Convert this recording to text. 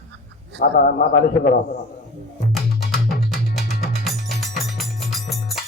মাথা মাথা নিচু করো।